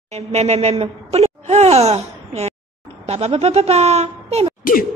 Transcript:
Me me me me. Ha. Ba ba ba ba ba ba.